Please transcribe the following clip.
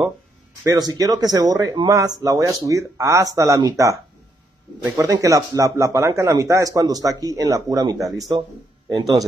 Pero si quiero que se borre más, la voy a subir hasta la mitad. Recuerden que la palanca en la mitad es cuando está aquí en la pura mitad, ¿listo? Entonces,